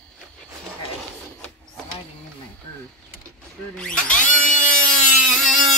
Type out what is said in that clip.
Okay, sliding in my earth, skirting in my.